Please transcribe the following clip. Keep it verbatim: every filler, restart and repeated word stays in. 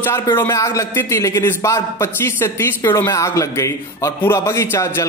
चार पेड़ों में आग लगती थी, लेकिन इस बार पच्चीस से तीस पेड़ों में आग लग गई और पूरा बगीचा जल।